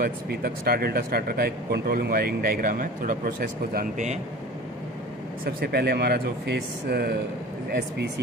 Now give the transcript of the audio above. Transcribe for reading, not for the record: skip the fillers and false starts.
HP तक star delta starter का एक controlling wiring diagram है। थोड़ा प्रोसेस को जानते हैं। सबसे पहले हमारा जो फेस SPC।